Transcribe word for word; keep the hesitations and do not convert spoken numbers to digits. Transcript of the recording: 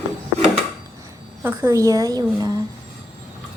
ก็คือเยอะอยู่นะ